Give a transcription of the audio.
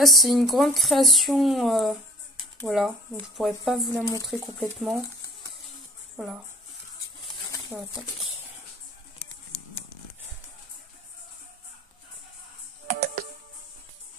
C'est une grande création, voilà, donc je pourrais pas vous la montrer complètement. Voilà. Voilà, tac.